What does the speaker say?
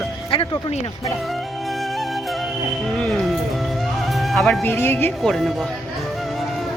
একটা টোটো নিয়ে নাও ম্যাডাম। আবার বেরিয়ে গিয়ে করে নেবো।